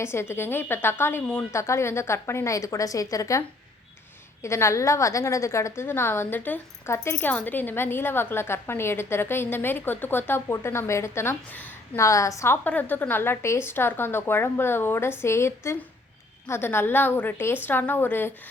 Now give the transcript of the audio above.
சேர்த்துக்கோங்க. இப்போ தக்காளி 3 தக்காளி வந்து கட் பண்ணி நான் இது கூட சேர்த்துருக்கேன். இதை நல்லா வதங்கினதுக்கு அடுத்தது நான் வந்துட்டு கத்திரிக்காய் வந்துட்டு இந்தமாதிரி நீல வாக்கில் கட் பண்ணி எடுத்துருக்கேன். இந்தமாரி கொத்து கொத்தாக போட்டு நம்ம எடுத்தோன்னா நான் சாப்பிட்றதுக்கு நல்லா டேஸ்ட்டாக இருக்கும். அந்த குழம்போட சேர்த்து அது நல்லா ஒரு டேஸ்ட்டான ஒரு.